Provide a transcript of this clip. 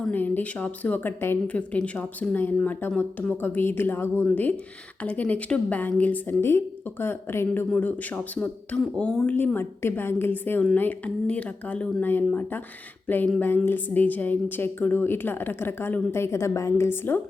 ఉన్నాయండి షాప్స్. ఒక 10-15 షాప్స్ ఉన్నాయన్నమాట. మొత్తం ఒక వీధి లాగా ఉంది. అలాగే నెక్స్ట్ బ్యాంగిల్స్ అండి. ఒక 2-3 షాప్స్ మొత్తం ఓన్లీ మట్టి బ్యాంగిల్సే ఉన్నాయి. అన్ని రకాలు ఉన్నాయన్నమాట. Plain bangles, design, చెక్కుడు, ఇట్లా రకరకాలు ఉంటాయి కదా బ్యాంగిల్స్లో.